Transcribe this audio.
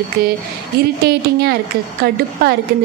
இருக்குது, இரிட்டேட்டிங்காக இருக்குது, கடுப்பாக இருக்குது. இந்த.